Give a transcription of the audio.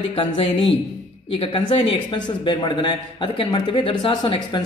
The consignee. ಈಗ consignee expenses ಬೇರ್ ಮಾಡಿದಾನೆ, ಅದಕ್ಕೆ ಏನು ಮಾಡ್ತೀವಿ? That is also expense.